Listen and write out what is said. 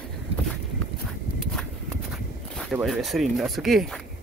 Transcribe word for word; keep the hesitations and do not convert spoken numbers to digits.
त्यो भएर यसरी हिँडिरहेको छु कि।